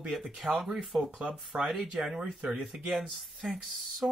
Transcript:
Be at the Calgary Folk Club Friday, January 30th. Again, thanks so